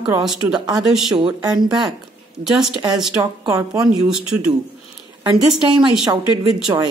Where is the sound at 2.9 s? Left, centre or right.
Centre.